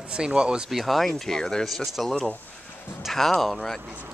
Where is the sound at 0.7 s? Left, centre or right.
Centre.